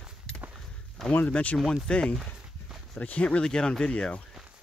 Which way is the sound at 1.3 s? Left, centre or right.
Left.